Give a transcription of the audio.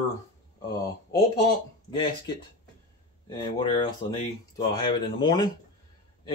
Oil pump, gasket, and whatever else I need. So I'll have it in the morning.